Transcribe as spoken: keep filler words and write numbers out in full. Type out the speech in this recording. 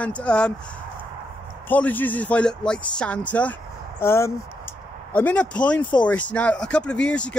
And um, apologies if I look like Santa. Um, I'm in a pine forest now. A couple of years ago,